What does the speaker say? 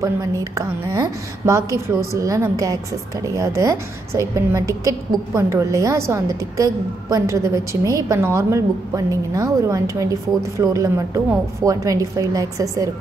Open பண்ணியிருக்காங்க. பாக்கி ஃப்ளோர்ஸ்லாம் நமக்கு ஆக்சஸ் கிடையாது. ஸோ இப்போ நம்ம டிக்கெட் புக் பண்ணுறோம் இல்லையா, ஸோ அந்த டிக்கெட் புக் பண்ணுறதை வச்சுமே இப்போ நார்மல் புக் பண்ணிங்கன்னா ஒரு 124th ஃப்ளோரில் மட்டும் 425 ஆக்சஸ் இருக்கும்.